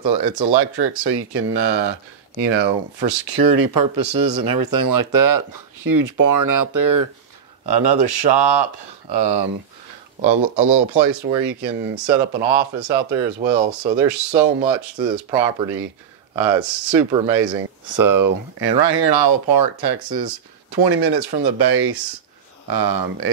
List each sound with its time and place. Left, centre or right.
0.0 s speech: right
3.0 s speech: right
7.6 s speech: right
11.2 s speech: centre
17.8 s speech: right